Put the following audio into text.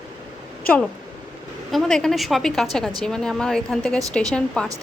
চলো, আমাদের এখানে সবই কাছাকাছি, মানে আমার এখান থেকে স্টেশন 5।